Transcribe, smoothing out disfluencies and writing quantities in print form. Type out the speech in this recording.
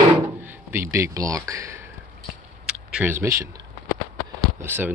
The big block transmission, the